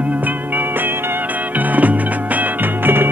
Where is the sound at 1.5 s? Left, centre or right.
Right.